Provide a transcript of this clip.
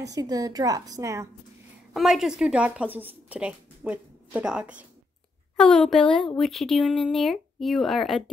I see the drops now. I might just do dog puzzles today with the dogs. Hello, Bella. What you doing in there? You are a